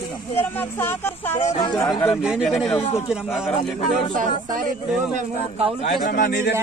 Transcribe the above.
జర మాకు సహకారం సారు. సార్, ఇప్పుడు మేము కౌలు.